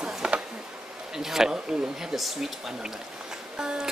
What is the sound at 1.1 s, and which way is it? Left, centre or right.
Speech, centre.